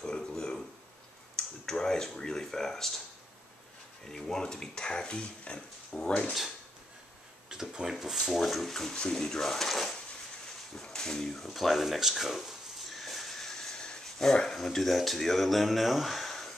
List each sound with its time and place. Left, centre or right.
0.0 s a sound: centre
1.3 s speech: centre
4.1 s speech: centre
7.4 s speech: centre
10.8 s a sound: centre
14.3 s speech: centre